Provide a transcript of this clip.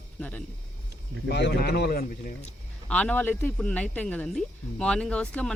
ఉన్నారండి. ఆనవాళ్ళు కనిపించినాయి. ఆనవాళ్ళు అయితే ఇప్పుడు నైట్ టైం కదండి, మార్నింగ్ అవర్స్లో.